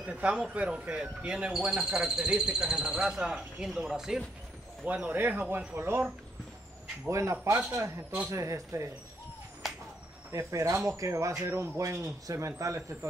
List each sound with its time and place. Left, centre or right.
0.0 s speech: centre
4.8 s speech: centre
7.1 s speech: right
9.6 s a sound: centre
10.3 s speech: right